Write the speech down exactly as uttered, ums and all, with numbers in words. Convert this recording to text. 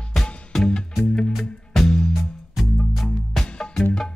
(no speech)